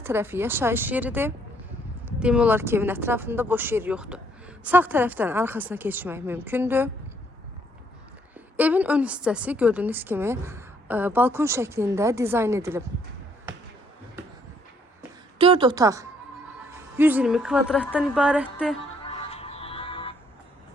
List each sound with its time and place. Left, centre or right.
0.0 s a woman's voice: centre
8.5 s a woman's voice: centre
15.4 s a woman's voice: centre
19.1 s music: centre